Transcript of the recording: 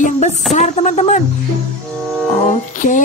Yang besar teman-teman. Oke.